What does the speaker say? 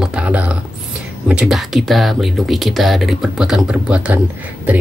Ta'ala mencegah kita, melindungi kita dari perbuatan-perbuatan dari